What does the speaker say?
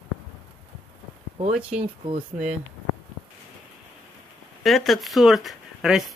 Очень вкусные. Этот сорт растет.